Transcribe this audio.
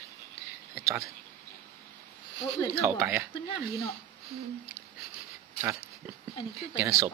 抓它。โอ้ เอื้อยเธอ เข้าไปอะ เพิ่นงามดีเนาะ 抓它。 อันนี้คือ 给它手。